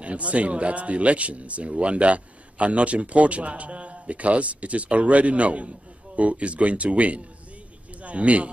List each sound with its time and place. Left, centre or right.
0.0 s a man's voice: right